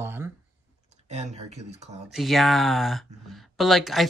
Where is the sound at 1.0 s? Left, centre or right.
Centre.